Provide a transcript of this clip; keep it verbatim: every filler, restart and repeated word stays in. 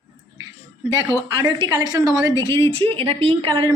দেখো, আরও একটি কালেকশন তোমাদের দেখিয়ে দিচ্ছি। এটা পিঙ্ক কালারের।